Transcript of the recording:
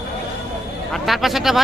আর তার পাশেরটা ভাই?